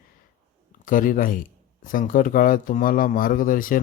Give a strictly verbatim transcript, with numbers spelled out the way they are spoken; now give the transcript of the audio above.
करीत आहे. संकटकाळात तुम्हाला मार्गदर्शन.